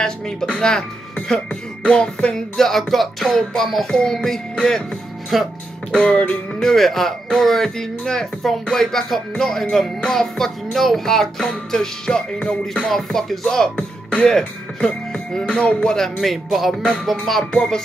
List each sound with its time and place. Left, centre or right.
0.5 s speech: centre
1.9 s music: left
5.3 s music: centre
5.9 s music: left
6.5 s music: centre
12.8 s music: centre
16.4 s music: centre
17.5 s music: centre